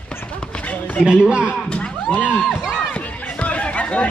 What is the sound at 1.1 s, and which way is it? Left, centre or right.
Speech, right.